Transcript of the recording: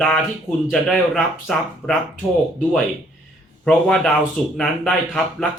ดาห์ที่คุณจะได้รับทรัพย์รับโชคด้วย เพราะว่าดาวศุกร์นั้นได้ทับลัค